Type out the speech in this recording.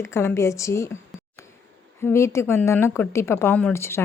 கிளம்பியாச்சு. வீட்டுக்கு வந்தோன்னே குட்டி பாப்பாவும் முடிச்சிட்டாங்க.